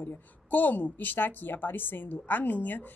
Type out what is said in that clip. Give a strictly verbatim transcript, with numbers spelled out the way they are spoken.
Como está aqui aparecendo a minha.